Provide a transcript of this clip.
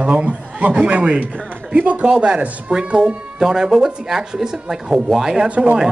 Lonely week. People call that a sprinkle donut, but what's the actual? Is it like Hawaiian? Yeah, it's Hawaiian.